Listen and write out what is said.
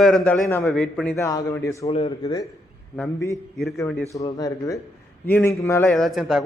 இருந்தாலும் நம்ம வெயிட் பண்ணி தான் ஆக வேண்டிய சூழல் இருக்குது. நம்பி இருக்க வேண்டிய சூழல் தான் இருக்குது. ஈவினிங்க்கு மேலே ஏதாச்சும் தகவல்.